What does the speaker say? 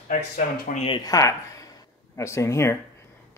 X728 hat, as seen here.